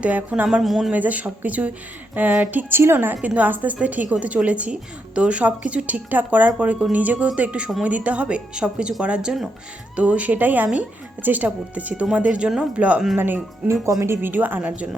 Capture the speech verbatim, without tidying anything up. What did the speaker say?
তো এখন আমার মন মেজাজ সব কিছু ঠিক ছিল না, কিন্তু আস্তে আস্তে ঠিক হতে চলেছি। তো সব কিছু ঠিকঠাক করার পরে নিজেকেও তো একটু সময় দিতে হবে সব কিছু করার জন্য। তো সেটাই আমি চেষ্টা করতেছি তোমাদের জন্য ব্লগ মানে new comedy video আনার জন্য।